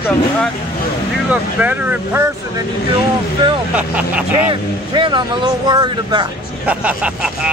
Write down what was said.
You look better in person than you do on film. Ken, I'm a little worried about.